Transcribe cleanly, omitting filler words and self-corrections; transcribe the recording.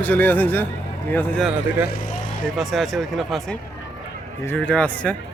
চলে আসেন, নিয়ে আসেন। আর রাধিকা এই পাশে আছে, ওইখানে ফাঁসি ঝিঝিটা আসছে।